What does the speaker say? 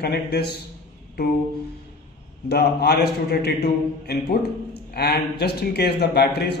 Connect this to the RS-232 input, and just in case the battery is